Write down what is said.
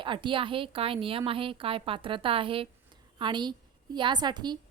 अटी आहे, काय नियम आहे, काय पात्रता आहे आणि यासाठी.